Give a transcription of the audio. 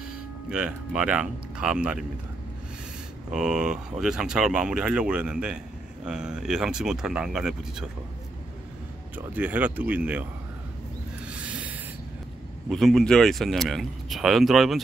네, 마량 다음 날입니다. 어제 장착을 마무리 하려고 했는데 예상치 못한 난간에 부딪혀서 저 뒤에 해가 뜨고 있네요. 무슨 문제가 있었냐면 자연 드라이브는.